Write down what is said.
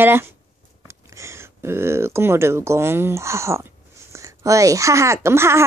咧？咁我哋會講黑客，喂，黑客，咁黑客。